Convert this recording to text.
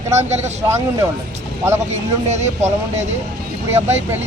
ఎకనామికల్గా strong ఉండేవాళ్ళు. వాళ్ళకు ఒక ఇల్లు ఉండేది, పొలం ఉండేది. ఇప్పుడు ఈ అబ్బాయి పెళ్లి.